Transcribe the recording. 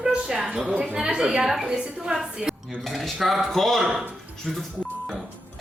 Proszę. No dobrze, Jak na razie ja ratuję sytuację. Nie, to jest jakiś hardcore! Już mnie to wkurza.